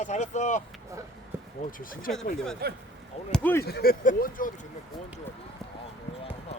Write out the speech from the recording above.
잘했어. 와, 저 진짜 헷갈려. 오늘 고원 조합이 좋네. 고원 조합이.